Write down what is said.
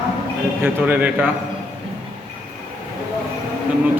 ভেতরের এটা নতুন।